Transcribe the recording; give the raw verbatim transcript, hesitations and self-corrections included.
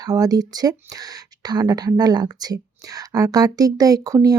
হাওয়া দিচ্ছে, ঠান্ডা ঠান্ডা লাগছে। আর কার্তিক দা এক্ষুনি।